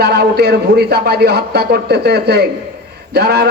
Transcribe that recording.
যারা উটের ভুঁড়ি চাপা দিয়ে হত্যা করতে চেয়েছে, যারা।